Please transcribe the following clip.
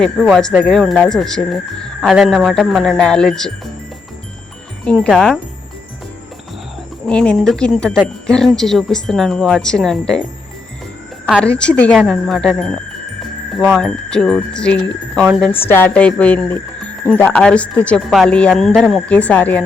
చెప్పి వాచ్ దగ్గరే ఉండాల్సి వచ్చింది. అదన్నమాట మన నాలెడ్జ్. ఇంకా నేను ఎందుకు ఇంత దగ్గర నుంచి చూపిస్తున్నాను వాచ్ని అంటే, అరిచి దిగాను అనమాట నేను. 1 2 3 కౌంట్ స్టార్ట్ అయిపోయింది. ఇంకా అరుస్తూ చెప్పాలి అందరం ఒకేసారి.